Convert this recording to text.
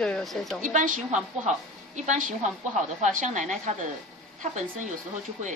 就有水肿。一般循环不好的话，像奶奶她本身有时候就会。